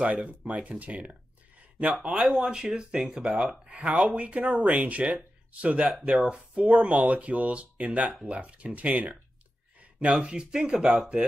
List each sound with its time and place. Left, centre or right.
0.0 s speech: right
2.0 s speech: centre
3.8 s speech: right
9.9 s speech: centre